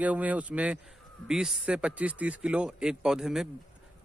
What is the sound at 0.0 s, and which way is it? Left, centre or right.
A man's voice, centre.